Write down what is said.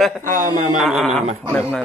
เอามา มา มา มา มา นั่ง